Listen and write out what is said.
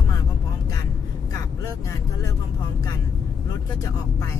มาพร้อมๆกันกลับเลิกงานก็เลิกพร้อมๆกัน รถก็จะออกไป